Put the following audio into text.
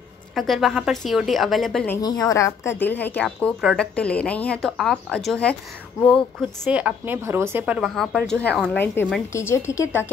अगर वहाँ पर COD available नहीं है और आपका दिल है कि आपको प्रोडक्ट लेना ही है तो आप जो है वो खुद से अपने भरोसे पर वहाँ पर जो है ऑनलाइन पेमेंट कीजिए, ठीक है, ताकि।